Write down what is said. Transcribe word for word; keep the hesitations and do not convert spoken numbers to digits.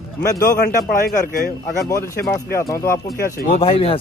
मैं दो घंटा पढ़ाई करके अगर बहुत अच्छे मार्क्स ले आता हूँ तो आपको क्या चाहिए? वो भाई भी।